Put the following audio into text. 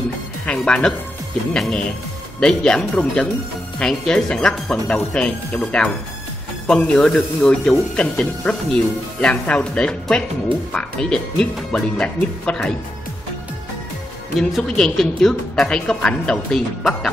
23 nấc chỉnh nặng nhẹ để giảm rung chấn, hạn chế sàn lắc phần đầu xe trong độ cao. Phần nhựa được người chủ canh chỉnh rất nhiều, làm sao để khoét mũ phải đẹp nhất và liên lạc nhất có thể. Nhìn xuống cái gian chân trước, ta thấy góc ảnh đầu tiên bắt gặp.